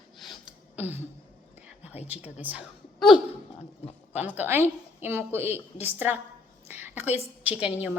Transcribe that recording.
Ako i-chika, guys. Paano ka ay? Imo ko i-distract. Ako is chika ninyo.